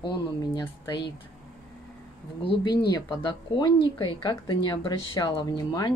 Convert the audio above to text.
Он у меня стоит в глубине подоконника и как-то не обращала внимания.